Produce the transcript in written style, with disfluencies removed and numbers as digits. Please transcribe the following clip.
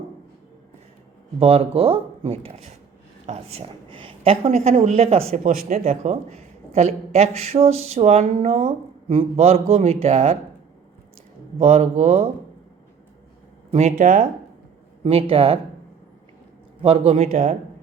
বর্গ মিটার। আচ্ছা, এখন এখানে উল্লেখ আছে প্রশ্নে, দেখো, তাহলে 154 বর্গমিটার।